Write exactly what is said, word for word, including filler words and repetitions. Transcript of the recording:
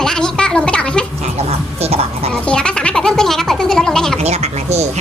แล้วอันนี้ก็ลมก็จะออกมาใช่ไหม ใช่ลมออกที่กระบอกแล้วตอนนี้ โอเคแล้วก็สามารถเปิดเพิ่มขึ้นยังไงครับเปิดเพิ่มขึ้นลดลงได้ไงครับ อันนี้เราปรับมาที่